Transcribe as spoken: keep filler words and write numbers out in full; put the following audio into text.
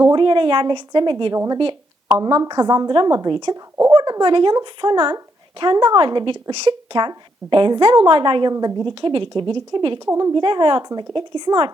Doğru yere yerleştiremediği ve ona bir anlam kazandıramadığı için o orada böyle yanıp sönen kendi haline bir ışıkken benzer olaylar yanında birike birike birike birike onun birey hayatındaki etkisini arttırıyor.